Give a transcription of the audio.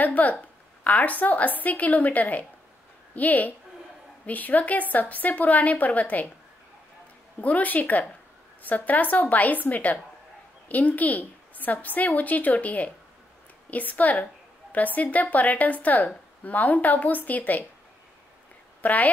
लगभग 880 किलोमीटर है। ये विश्व के सबसे पुराने पर्वत है। गुरु शिखर 1722 मीटर इनकी सबसे ऊंची चोटी है। इस पर प्रसिद्ध पर्यटन स्थल माउंट आबू स्थित है। प्राय।